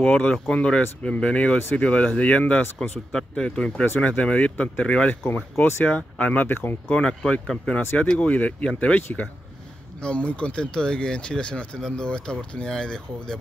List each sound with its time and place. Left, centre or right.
0.0 s speech: left
5.2 s speech: left
6.5 s speech: left
6.9 s speech: centre